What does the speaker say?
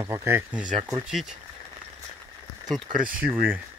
Пока их нельзя крутить. Тут красивые.